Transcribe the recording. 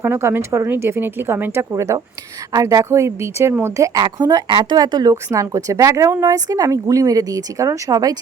এখনও কমেন্ট করোনি, ডেফিনেটলি কমেন্টটা করে দাও। আর দেখো এই বিচের মধ্যে এখনও এত এত লোক স্নান করছে। ব্যাকগ্রাউন্ড নয়েজ কিন্তু আমি গুলি মেরে দিয়েছি, কারণ সবাই।